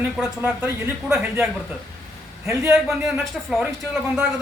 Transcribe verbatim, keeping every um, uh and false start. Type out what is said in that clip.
ಕೂಡ ಚಲೋ ಆಗ್ತದೆ, ಎಲಿ ಕೂಡ ಹೆಲ್ದಿಯಾಗಿ ಬರ್ತದೆ. ಹೆಲ್ದಿಯಾಗಿ ಬಂದ next flowering stage ಬಂದಾಗ.